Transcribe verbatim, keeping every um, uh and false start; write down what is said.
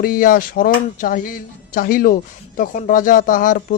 করিয়া শরণ চাহিল চাহিল তখন রাজা তাহার।